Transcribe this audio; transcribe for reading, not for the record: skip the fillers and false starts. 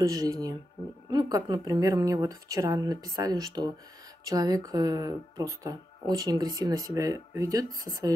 Жизни. Ну, как, например, мне вот вчера написали, что человек просто очень агрессивно себя ведет со своей.